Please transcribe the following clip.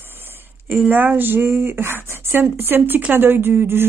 Et là, j'ai... C'est un petit clin d'œil du jeu.